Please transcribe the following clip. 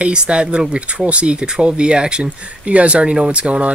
Paste that little Control C, Control V action. You guys already know what's going on.